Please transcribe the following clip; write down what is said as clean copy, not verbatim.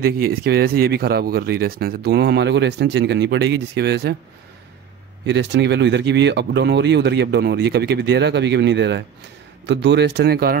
देखिए इसकी वजह से ये भी ख़राब कर रही है रेजिस्टेंस। दोनों हमारे को रेजिस्टेंस चेंज करनी पड़ेगी, जिसकी वजह से ये रेजिस्टेंस की वैल्यू इधर की भी अप डाउन हो रही है, उधर की अप डाउन हो रही है, कभी कभी दे रहा है, कभी कभी नहीं दे रहा है। तो दो रेजिस्टेंस के कारण।